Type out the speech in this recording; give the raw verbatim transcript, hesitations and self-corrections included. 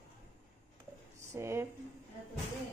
Sip.